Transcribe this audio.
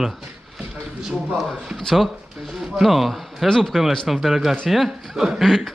Co? No, ja zupkę mleczną w delegacji, nie?